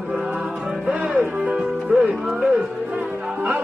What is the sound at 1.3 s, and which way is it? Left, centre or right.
Speech, centre.